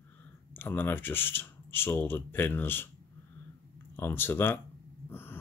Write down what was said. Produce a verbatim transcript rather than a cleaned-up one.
And then I've just soldered pins onto that.